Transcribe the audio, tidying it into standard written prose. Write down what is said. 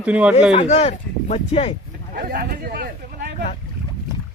तुम्ही वाट लागली. मच्छी आहे.